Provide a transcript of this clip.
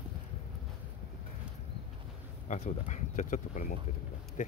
あ、そうだ。じゃあちょっとこれ持っててもらって。